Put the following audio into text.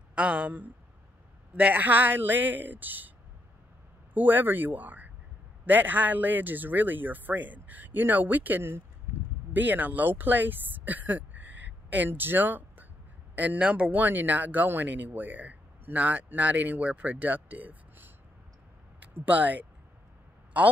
That high ledge, whoever you are, that high ledge is really your friend. You know, we can be in a low place and jump, and number one, you're not going anywhere, not anywhere productive. But